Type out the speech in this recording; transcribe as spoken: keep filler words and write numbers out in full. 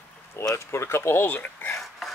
Let's put a couple holes in it.